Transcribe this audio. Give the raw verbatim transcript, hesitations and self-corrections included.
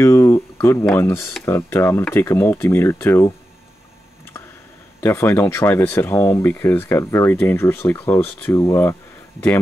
Two good ones that uh, I'm going to take a multimeter to. Definitely don't try this at home because it got very dangerously close to uh, damaging.